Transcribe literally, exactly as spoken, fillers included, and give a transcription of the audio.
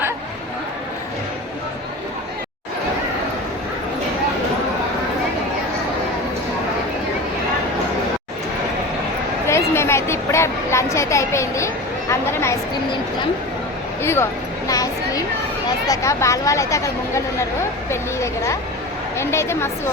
Friends, మేమైతే ఇప్పుడే lunch అయితే అయిపోయింది. అందరం ఐస్ క్రీమ్ తింటున్నాం. ఇదిగో నా ఐస్ క్రీమ్. రస్తాక బాల్ వాళ్ళు అయితే అక్కడ ముంగలు ఉన్నారు పెళ్ళి దగ్గర. ఎండ అయితే మస్తు.